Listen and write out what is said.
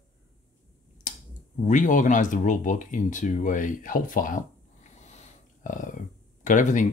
Reorganized the rulebook into a help file. Got everything